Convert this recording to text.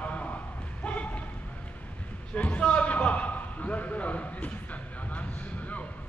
Şemsi abi bak. Güzel güzel abi. Nesin sen ya? Ben yok.